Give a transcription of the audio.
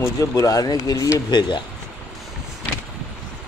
मुझे बुलाने के लिए भेजा।